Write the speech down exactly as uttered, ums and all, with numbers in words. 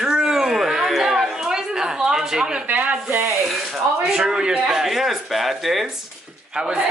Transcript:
Drew! I know, I'm always in the vlog Ah, and J B. on a bad day. Always on a Drew, you're bad back. He has bad days. How was